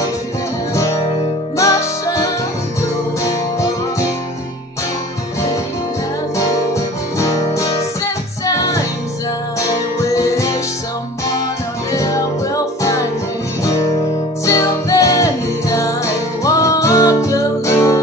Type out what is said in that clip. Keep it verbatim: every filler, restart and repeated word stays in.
My shadow. Sometimes I wish someone out there will find me. Till then I walk alone.